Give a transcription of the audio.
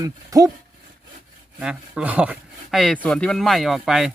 ทุบ นะปลอกให้ส่วนที่มันไหม้ออกไป